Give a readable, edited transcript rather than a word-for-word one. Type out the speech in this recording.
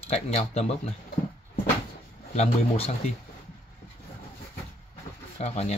Cạnh nhau tâm ốc này là 11 cm. Các anh em.